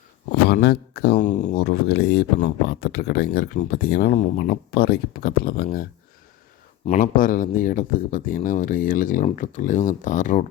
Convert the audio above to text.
வணக்கம் உறவுகளே. இப்போ நம்ம பார்த்துட்ருக்க இடம் எங்கே இருக்குதுன்னு பார்த்தீங்கன்னா, நம்ம மணப்பாறைக்கு பக்கத்தில் தாங்க. மணப்பாறையிலேருந்து இடத்துக்கு பார்த்தீங்கன்னா ஒரு 7 கிலோமீட்டர் தொலைவுங்க. தார் ரோடு.